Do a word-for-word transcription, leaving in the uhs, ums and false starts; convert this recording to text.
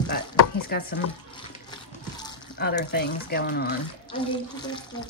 But he's got some other things going on. And did he get the